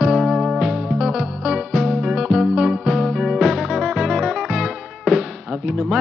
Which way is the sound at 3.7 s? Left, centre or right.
Centre.